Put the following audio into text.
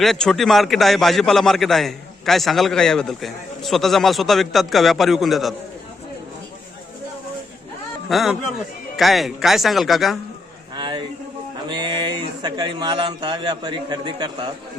सगळ्यात छोटी मार्केट आहे, भाजीपाला मार्केट आहे. काय सांगाल का याबद्दल? काय स्वतःचा माल स्वतः विकतात का व्यापारी विकून देतात? हां, काय काय सांगाल काका? आम्ही सकाळी माल आणता, व्यापारी खरेदी करतात.